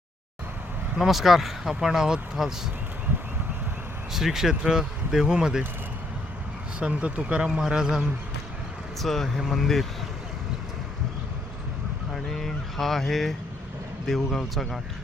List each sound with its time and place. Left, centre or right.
0.9 s speech: centre
4.1 s speech: centre
6.7 s speech: centre
9.0 s speech: centre
12.1 s vehicle: centre
14.1 s speech: centre